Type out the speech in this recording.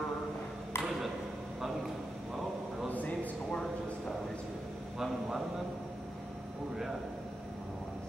What is it? 11-12? 11, Same score, just reserve. 11-11 then? Where we at?